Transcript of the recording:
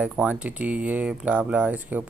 Quantity, ये ब्ला ब्ला। इसके ऊपर।